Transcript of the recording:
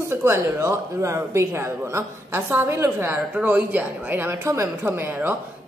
စကွက်လို့တော့သူတို့ကတော့ပေးထားတာပဲပေါ့နော်။ဒါစာပေးလုပ်ထားတာတော့တော်တော်ကြီးကြာနေပါပြီ။ဒါပေမဲ့ထွက်မယ်မထွက်မယ်ကတော့